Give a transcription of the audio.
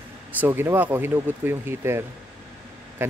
So ginawa ko, hinugot ko yung heater.